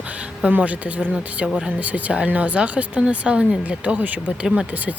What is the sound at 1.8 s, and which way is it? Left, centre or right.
Speech, right.